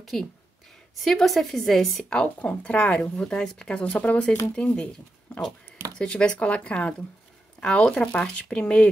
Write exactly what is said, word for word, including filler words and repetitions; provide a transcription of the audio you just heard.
Aqui. Se você fizesse ao contrário, vou dar a explicação só pra vocês entenderem. Ó, se eu tivesse colocado a outra parte primeiro,